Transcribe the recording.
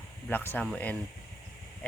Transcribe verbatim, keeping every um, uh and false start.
Black Samo and.